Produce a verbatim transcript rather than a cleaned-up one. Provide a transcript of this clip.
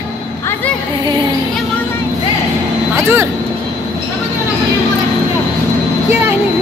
हजुर। हजुर। के राख्ने?